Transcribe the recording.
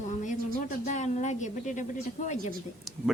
આમાં એટલો લોટ જ દાળ લાગે, બટેટા બટેટા ખવાઈ ગયા બધે.